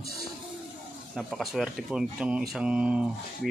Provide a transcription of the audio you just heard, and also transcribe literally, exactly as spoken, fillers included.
Napakaswerte po nitong isang.